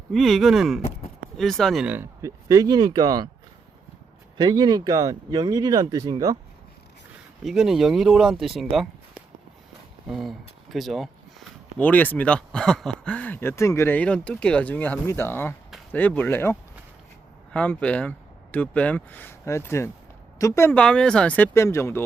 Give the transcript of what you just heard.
위에 이거는 일산이네. 100이니까 01이란 뜻인가? 이거는 015란 뜻인가? 그죠. 모르겠습니다. 여튼 그래, 이런 두께가 중요합니다. 자, 해볼래요? 한 뺨, 두 뺨, 하여튼 두 뺨 반에서 한 세 뺨 정도.